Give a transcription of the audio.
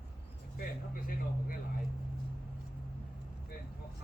แป้นเขาไปเซ็นออกได้หลาย แป้นขาว